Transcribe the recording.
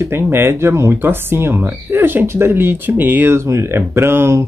Tem média muito acima. E é gente da elite mesmo, é branco.